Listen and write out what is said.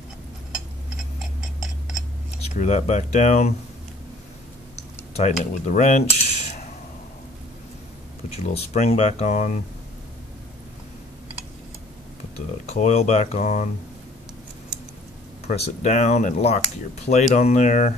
Screw that back down. Tighten it with the wrench. Put your little spring back on. Put the coil back on. Press it down and lock your plate on there.